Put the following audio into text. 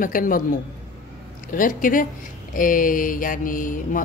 مكان مضمون. غير كده يعني ما.